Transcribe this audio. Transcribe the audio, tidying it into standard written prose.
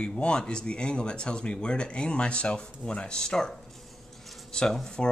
We want is the angle that tells me where to aim myself when I start. So for